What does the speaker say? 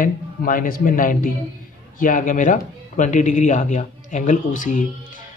Minus में 90, ये आ गया मेरा 20 डिग्री आ गया एंगल OCA।